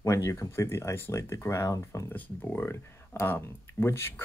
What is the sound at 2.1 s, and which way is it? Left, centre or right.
Speech, left.